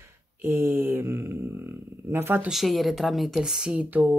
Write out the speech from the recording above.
E mi ha fatto scegliere tramite il sito.